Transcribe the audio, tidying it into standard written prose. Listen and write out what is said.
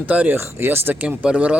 Коментарях я з таким перший раз.